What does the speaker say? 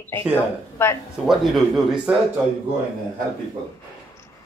Right now. But So what do you do? You do research or you go and help people?